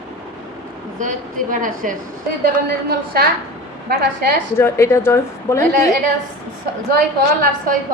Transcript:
জয়ত্রী বাটা শেষ। দুই ধরনের মশলা বাটা শেষ। এটা জয় বলেন কি? এটা জয়ফল আর।